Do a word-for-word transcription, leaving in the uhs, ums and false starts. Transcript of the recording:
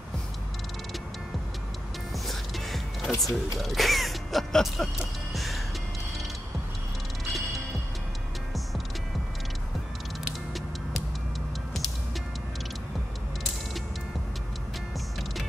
That's really dark.